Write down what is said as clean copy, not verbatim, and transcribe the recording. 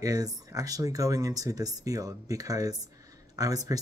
Is actually going into this field because I was